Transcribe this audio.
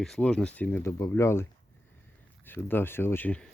Сложностей не добавляли. Сюда все очень.